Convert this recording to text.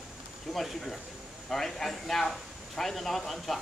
Too much to drink. All right, and now tie the knot on top.